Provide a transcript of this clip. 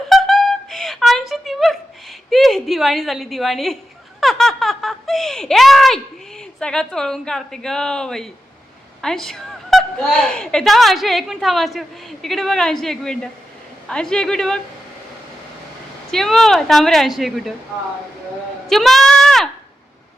अंशू, ती बघ, ती दिवाणी झाली दिवाणी. ए, सगळा चोळून काढते ग बाई अंशू. ए थांब अंशू, एक मिनिट थांब अंशू. इकडे बघ अंशू, एक मिनिट. अंशू, एक मिनिट बघ. चिमू, थांब रे अंशू, एक मिनिट. चिमा.